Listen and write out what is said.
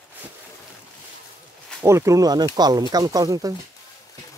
អូលោកគ្រូនោះអានឹងកលកាប់កលទៅ។